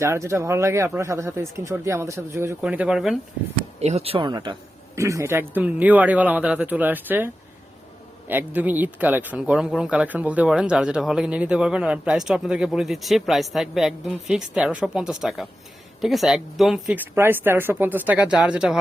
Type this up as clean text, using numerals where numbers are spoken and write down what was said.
যার যেটা ভালো লাগে আপনারা সাথে সাথে স্ক্রিনশট দিয়ে আমাদের সাথে যোগাযোগ করে নিতে পারবেন। এই হচ্ছে ওড়নাটা, এটা একদম নিউ আরিভাল আমাদের হাতে চলে আসছে, একদমই ঈদ কালেকশন, গরম গরম কালেকশন বলতে পারেন। যার যেটা ভালো লাগে নিয়ে নিতে পারবেন। আর প্রাইসটা আপনাদেরকে বলে দিচ্ছি, প্রাইস থাকবে একদম ফিক্সড 1350 টাকা, ঠিক আছে? একদম ফিক্সড প্রাইস 1350 টাকা। যার যেটা ভালো।